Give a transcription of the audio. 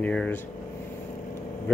Years.